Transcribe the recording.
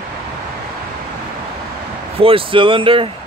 Four-cylinder.